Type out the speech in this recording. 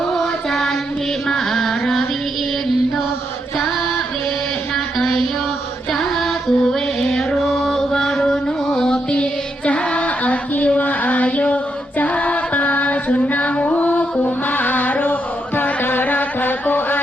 candimā ravi, indo ca venateyyo ca kuvero varuṇopi ca, aggi vāyo ca pājuṇho kumāro dhataraṭṭhako,